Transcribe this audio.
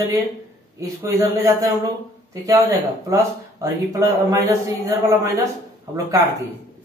चलिए इसको इधर ले जाते हैं हम लोग, तो क्या हो जाएगा प्लस, और ये प्लस माइनस से इधर वाला माइनस हम लोग काट दिए।